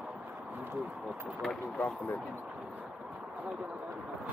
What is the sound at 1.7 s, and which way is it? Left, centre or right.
Speech, left.